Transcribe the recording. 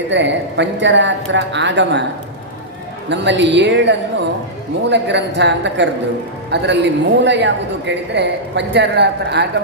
ಪಂಚರಾತ್ರ ಆಗಮ ನಮ್ಮಲ್ಲಿ 7 ಮೂಲ ಗ್ರಂಥ ಅಂತ ಕರೆದು, ಅದರಲ್ಲಿ ಮೂಲ ಯಾವುದು ಕೇಳಿದರೆ ಪಂಚರಾತ್ರ ಆಗಮ.